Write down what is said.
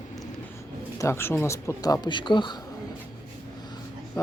Так, що у нас по тапочках?